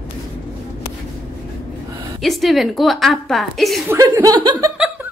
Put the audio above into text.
स्टेभेनको आपा।